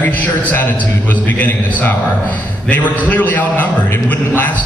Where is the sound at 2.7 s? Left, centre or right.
Left.